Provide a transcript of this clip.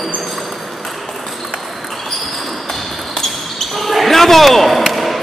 Brawo!